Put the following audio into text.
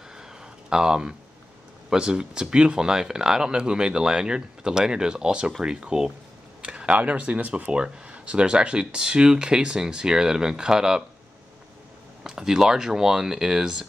But it's a beautiful knife, and I don't know who made the lanyard, but the lanyard is also pretty cool. I've never seen this before. So there's actually two casings here that have been cut up. The larger one is